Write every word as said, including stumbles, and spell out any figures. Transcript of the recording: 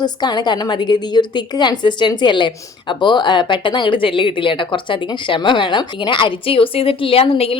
Risk ആണ്, കാരണം അധികം ഈ ഒരു തിക്ക് കൺസിസ്റ്റൻസി അല്ലേ. അപ്പോൾ പെട്ടെന്ന് അങ്ങോട്ട് ജെല്ല് കിട്ടില്ല കേട്ടോ, കുറച്ചധികം ക്ഷമ വേണം. ഇങ്ങനെ അരിച്ച് യൂസ് ചെയ്തിട്ടില്ല എന്നുണ്ടെങ്കിൽ.